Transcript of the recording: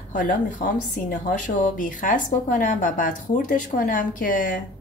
حالا می‌خوام سینه هاشو بیخس بکنم و بعد خوردش کنم که.